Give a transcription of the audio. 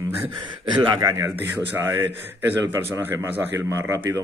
la caña el tío. O sea, es el personaje más ágil, más rápido,